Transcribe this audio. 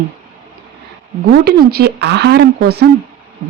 గూటి నుంచి ఆహారం కోసం.